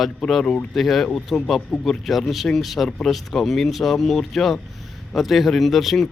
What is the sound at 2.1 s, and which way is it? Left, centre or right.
Speech, centre.